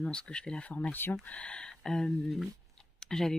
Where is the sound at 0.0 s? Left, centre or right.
Centre.